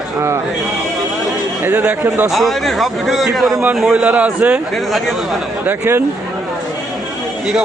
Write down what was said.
হ্যাঁ, এই যে দেখেন দর্শক, কি পরিমাণ মহিলারা আছে দেখেন।